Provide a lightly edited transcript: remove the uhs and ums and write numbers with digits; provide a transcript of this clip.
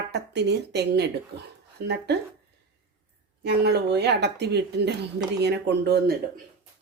ആട്ടത്തിന് തെങ്ങെടുക്കും. എന്നിട്ട് ഞങ്ങൾ പോയി അടത്തി വീട്ടിന്റെ മുമ്പിൽ ഇങ്ങനെ കൊണ്ടുവന്നിടും.